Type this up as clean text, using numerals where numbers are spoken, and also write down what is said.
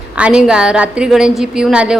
आणि रात्री गणेशजी पिऊन आले.